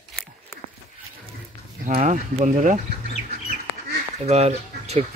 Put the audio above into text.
হ্যাঁ বন্ধুরা, এবার ঠিক।